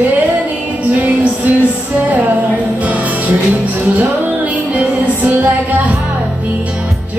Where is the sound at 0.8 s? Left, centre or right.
Right.